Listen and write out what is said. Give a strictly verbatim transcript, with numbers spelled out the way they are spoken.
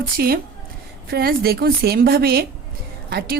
Friends, দেখুন, সেমভাবে আরেকটি।